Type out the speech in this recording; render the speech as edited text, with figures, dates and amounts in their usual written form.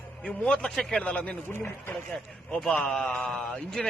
ನೀವು 30 ಲಕ್ಷ ಕೇಳ್ದಲ್ಲ ನಿನ್ನ ಗುಂಡಿ ಮುಚ್ಕೊಳ್ಳೋಕೆ ಒಬ್ಬ ಇಂಜಿನಿಯರ್.